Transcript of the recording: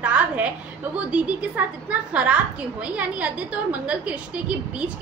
है वो दीदी के साथ इतना खराब क्यों है, यानी आदित्य और मंगल के रिश्ते के बीच।